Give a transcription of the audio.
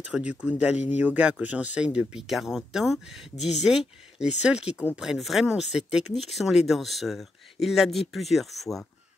Du Kundalini Yoga que j'enseigne depuis 40 ans disait: les seuls qui comprennent vraiment cette technique sont les danseurs. Il l'a dit plusieurs fois.